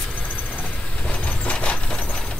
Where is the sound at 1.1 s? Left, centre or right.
Left.